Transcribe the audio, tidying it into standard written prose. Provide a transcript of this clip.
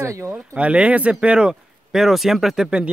Aléjese, pero siempre esté pendiente.